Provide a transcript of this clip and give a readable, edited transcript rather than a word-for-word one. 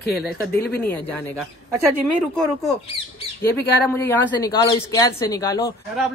खेल रहा है, इसका दिल भी नहीं है जाने का। अच्छा जिम्मी रुको रुको, ये भी कह रहा है मुझे यहाँ से निकालो, इस कैद से निकालो।